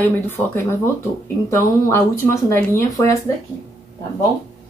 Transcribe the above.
Meio do foco aí, mas voltou. Então, a última sandalinha foi essa daqui, tá bom?